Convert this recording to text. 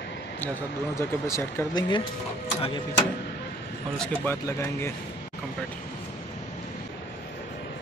ऐसा दोनों जगह पे सेट कर देंगे आगे पीछे, और उसके बाद लगाएंगे कंप्रेसर।